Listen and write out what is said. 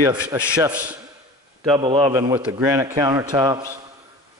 A chef's double oven with the granite countertops.